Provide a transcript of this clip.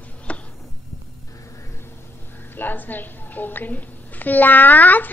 Flowers have opened. Flowers.